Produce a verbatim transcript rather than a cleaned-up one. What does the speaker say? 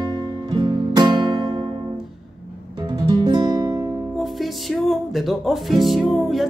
Oficio, de do, oficio, ya.